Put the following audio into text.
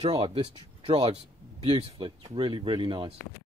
Drive. This drives beautifully. It's really, really nice.